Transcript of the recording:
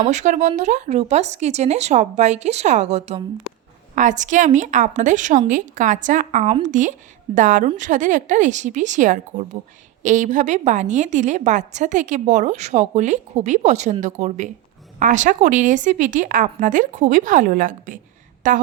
নমস্কার বন্ধুরা, রূপাস কিচেনে সবাইকে স্বাগতম। আজকে আমি আপনাদের সঙ্গে কাঁচা আম দিয়ে দারুণ স্বাদের একটা রেসিপি শেয়ার করব। এইভাবে বানিয়ে দিলে বাচ্চা থেকে বড় সকলেই খুবই পছন্দ করবে। আশা করি রেসিপিটি আপনাদের খুবই ভালো লাগবে। তাহলে।